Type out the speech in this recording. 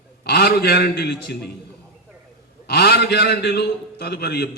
6 గ్యారంటీలు ఇచ్చింది. 6 గ్యారంటీలు తదుపరి చెప్దాం.